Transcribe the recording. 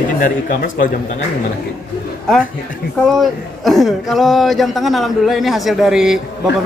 Bikin dari e-commerce, kalau jam tangan gimana, Ki? Kalau jam tangan alhamdulillah ini hasil dari Bapak.